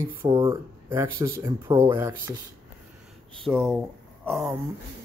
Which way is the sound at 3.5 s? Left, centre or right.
Centre.